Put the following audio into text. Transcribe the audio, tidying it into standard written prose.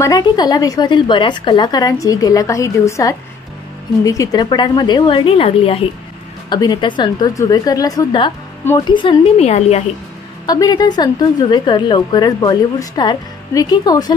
मराठी कलाविश्वातील बऱ्याच कलाकारांची गेल्या काही दिवसात हिंदी चित्रपटांमध्ये वर्णी लागली आहे. अभिनेता संतोष जुवेकरला सुद्धा मोठी संधी मिळाली आहे. अभिनेता संतोष जुवेकर लवकरच बॉलिवूड स्टार विकी कौशल.